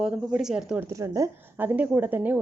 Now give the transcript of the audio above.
ഗോതമ്പ് പൊടി ചേർത്ത് കൊടുത്തിട്ടുണ്ട്. അതിന്റെ കൂടെ തന്നെ.